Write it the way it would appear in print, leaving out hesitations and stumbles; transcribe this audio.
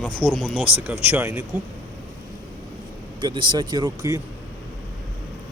На форму носика в чайнику 50-ті роки.